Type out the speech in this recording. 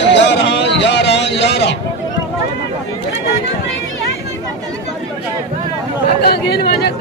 11 11 11۔